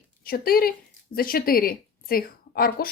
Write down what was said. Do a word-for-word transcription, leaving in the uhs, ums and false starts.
чотири. За чотири цих аркуші.